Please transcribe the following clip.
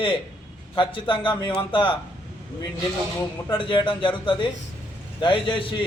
ఖచ్చితంగా మేమంతా నిన్ను ముట్టడి చేయడం జరుగుతుంది. దయచేసి.